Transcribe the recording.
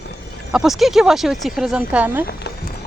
А по скільки ваші оці хризантеми?